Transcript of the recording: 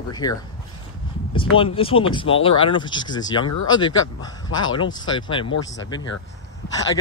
Over here. This one looks smaller. I don't know if it's just because it's younger. Oh, they've got, wow, it almost looks like they planted more since I've been here. I guess.